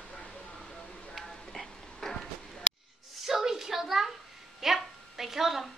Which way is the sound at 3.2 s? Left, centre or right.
Centre.